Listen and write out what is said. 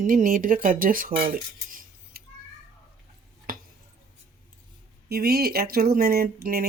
దీన్ని నీట్గా కట్ చేసుకోవాలి. ఇవి యాక్చువల్గా నేను.